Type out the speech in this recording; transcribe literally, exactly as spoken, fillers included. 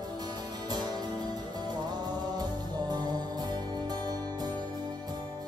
ความหลอก